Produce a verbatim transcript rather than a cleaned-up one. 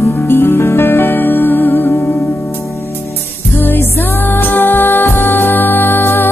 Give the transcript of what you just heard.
Yêu. Thời gian.